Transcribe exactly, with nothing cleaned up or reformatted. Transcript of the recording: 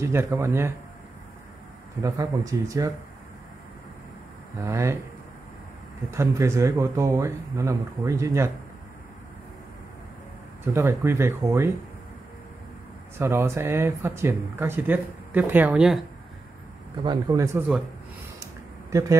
Chữ nhật các bạn nhé. Chúng ta phác bằng chì trước. Đấy. Cái thân phía dưới của ô tô ấy nó là một khối hình chữ nhật. Chúng ta phải quy về khối. Sau đó sẽ phát triển các chi tiết tiếp theo nhé. Các bạn không nên sốt ruột. Tiếp theo.